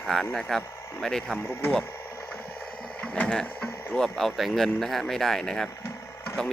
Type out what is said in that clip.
ฐานนะครับ ไม่ได้ทำรวบๆนะฮะรวบเอาแต่เงินนะฮะไม่ได้นะครับ ต้อง